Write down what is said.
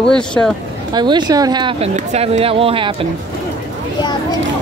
I wish that would happen, but sadly that won't happen. Yeah.